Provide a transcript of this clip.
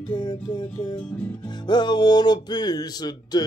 I wanna be sedated.